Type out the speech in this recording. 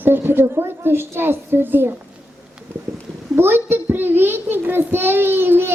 Тож приходьте ще сюди. Будьте привітні, красиві і.